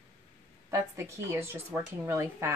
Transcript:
That's the key, is just working really fast.